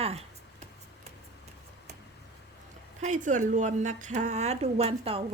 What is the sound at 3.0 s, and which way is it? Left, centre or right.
A woman's voice, right.